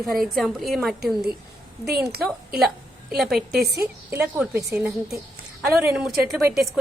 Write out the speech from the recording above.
For example ఇది మట్టి ఉంది, దీంట్లో ఇలా ఇలా పెట్టేసి ఇలా కూడిపేసేయండి అంతే. అలా 2-3 చెట్లు పెట్టేసుకుని.